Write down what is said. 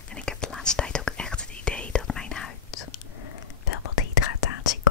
En ik heb de laatste tijd ook echt het idee dat mijn huid wel wat hydratatie.